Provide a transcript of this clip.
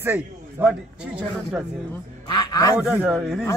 Sei, but chii chandokutadzira? Hanzi.